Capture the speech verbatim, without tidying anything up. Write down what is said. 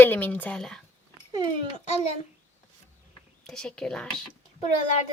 elli bin T L. Hmm, alın. Teşekkürler. Buralarda.